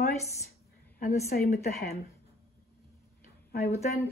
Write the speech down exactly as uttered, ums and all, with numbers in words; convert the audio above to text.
Twice, and the same with the hem. I will then